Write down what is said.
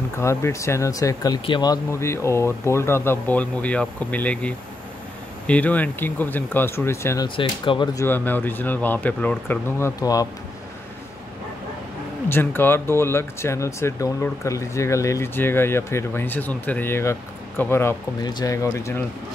झनकार beats channel से कल की आवाज़ मूवी और बोल राधा बोल मूवी आपको मिलेगी। Hero and king of Jhankar studio channel से कवर जो है मैं ओरिजिनल वहाँ पे अपलोड कर दूँगा, तो आप झनकार दो अलग चैनल से डाउनलोड कर लीजिएगा, ले लीजिएगा, या फिर वहीं से सुनते रहिएगा, कवर आपको मिल जाएगा ओरिजिनल।